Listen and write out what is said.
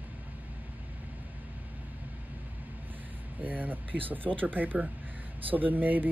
And a piece of filter paper so that maybe